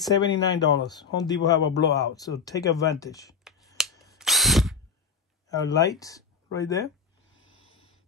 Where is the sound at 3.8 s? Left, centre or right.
Centre.